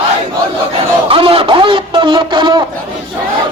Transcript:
আমার ভাই মরল কেন?